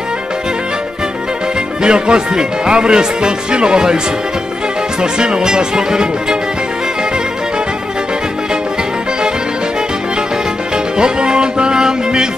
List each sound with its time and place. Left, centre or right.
1.8 s speech: right
5.0 s speech: right
11.0 s music: right